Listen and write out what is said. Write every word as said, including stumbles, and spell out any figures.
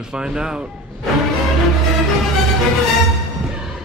Find out.